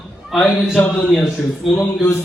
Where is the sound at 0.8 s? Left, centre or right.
Left.